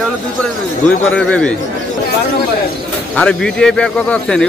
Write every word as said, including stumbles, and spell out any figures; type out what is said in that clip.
দুই পরের বেবি। আরে বিউটি এই পেয়ার কত আছেন?